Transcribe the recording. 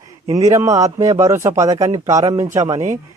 ఇందిరమ్మ ఆత్మీయ భరోసా పథకాన్ని ప్రారంభించామని.